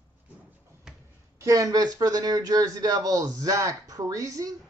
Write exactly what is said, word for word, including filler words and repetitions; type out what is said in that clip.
Canvas for the New Jersey Devils, Zach Parise.